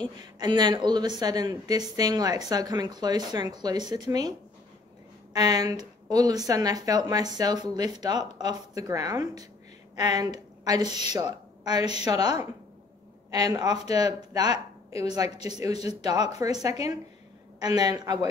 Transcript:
And then all of a sudden, this thing like started coming closer and closer to me. And all of a sudden, I felt myself lift up off the ground, and I just shot up. And after that, it was just dark for a second. And then I woke.